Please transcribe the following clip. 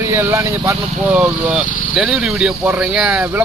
எல்லாம் நீங்கள் பாட்டுன்னு டெலிவரி வீடியோ போடுறீங்க.